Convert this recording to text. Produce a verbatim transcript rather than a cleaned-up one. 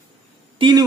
तीन।